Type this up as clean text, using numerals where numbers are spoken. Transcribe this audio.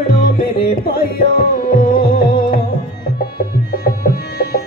मेरे भाइयों।